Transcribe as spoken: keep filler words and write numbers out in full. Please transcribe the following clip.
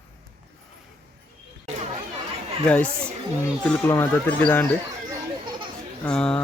Guys, Pilikula ಮಾತ ತಿರ್ಗಿದಾಂಡ್.